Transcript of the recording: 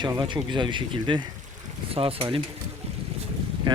İnşallah çok güzel bir şekilde sağ salim.